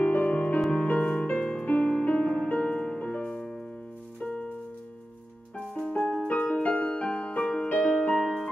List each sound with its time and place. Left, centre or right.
0.0 s music: left; by 4.5 s centre
5.9 s music: left
8.2 s music: centre